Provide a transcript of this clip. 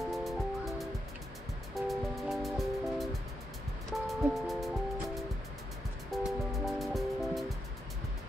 はい。